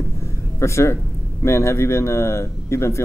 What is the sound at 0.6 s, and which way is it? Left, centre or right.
Speech, left.